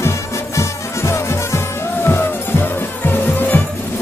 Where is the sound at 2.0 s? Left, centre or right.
Left.